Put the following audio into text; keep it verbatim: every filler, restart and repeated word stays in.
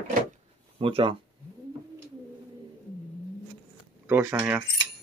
Mucho. Tosha here.